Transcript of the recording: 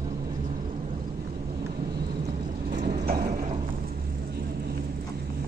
(no speech)